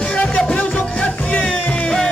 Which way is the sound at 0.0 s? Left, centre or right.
Left.